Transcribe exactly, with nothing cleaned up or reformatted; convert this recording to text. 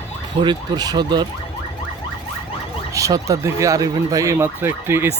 ফরিদপুর সদর সত্তাধিকারী আরিফিন ভাই এইমাত্র একটি।